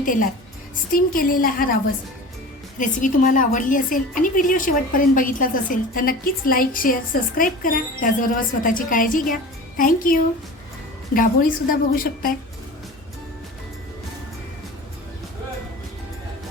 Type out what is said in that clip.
तेलात स्टीम केलेला हा रावस. रेसिपी तुम्हाला आवडली असेल आणि व्हिडिओ शेवटपर्यंत बघितलाच असेल तर नक्कीच like, share, subscribe करा. त्याचबरोबर स्वतःची काळजी घ्या. Thank you. गाभोळीसुद्धा बघू शकताय.